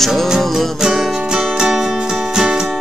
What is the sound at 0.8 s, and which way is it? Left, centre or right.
Music, centre.